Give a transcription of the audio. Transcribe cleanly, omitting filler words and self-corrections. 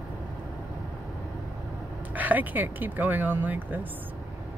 I can't keep going on like this.